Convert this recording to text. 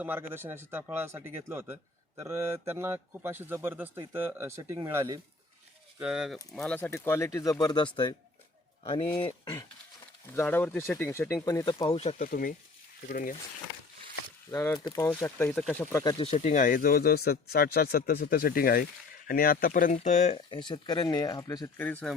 मार्गदर्शन या सीताफळासाठी घेतलं होतं, तर त्यांना खूप अशी जबरदस्त इथं सेटिंग मिळाली. तर मालासाठी क्वालिटी जबरदस्त आहे आणि झाडावरती सेटिंग सेटिंग पण इथं पाहू शकता तुम्ही. इकडून घ्या, झाडावरती पाहू शकता इथं कशा प्रकारची सेटिंग आहे. जवळजवळ 60-60, 70-70 सेटिंग आहे. आणि आतापर्यंत हे शेतकऱ्यांनी आपल्या शेतकरी.